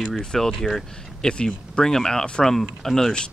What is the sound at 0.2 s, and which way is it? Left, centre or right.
Speech, centre.